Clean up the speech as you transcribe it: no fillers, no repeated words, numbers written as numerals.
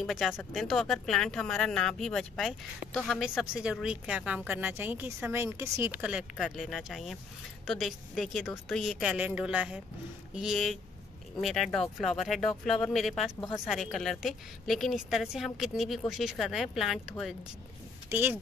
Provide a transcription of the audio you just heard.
बचा सकते हैं। तो अगर प्लांट हमारा ना भी बच पाए तो हमें सबसे ज़रूरी क्या काम करना चाहिए कि इस समय इनके सीड कलेक्ट कर लेना चाहिए। तो देखिए दोस्तों, ये कैलेंडुला है, ये मेरा डॉग फ्लावर है। डॉग फ्लावर मेरे पास बहुत सारे कलर थे, लेकिन इस तरह से हम कितनी भी कोशिश कर रहे हैं प्लांट तेज़।